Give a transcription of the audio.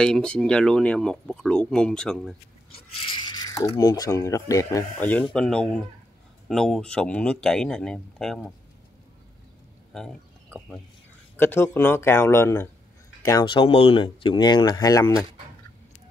Em xin giao lưu anh em một bức lũ mung sừng này. Lũ mung sừng rất đẹp nè, ở dưới nó có nu nè, nu sụng nước chảy nè anh em thấy không? Đấy, cục này. Kích thước của nó cao lên nè, cao 60 nè, chiều ngang là 25 nè.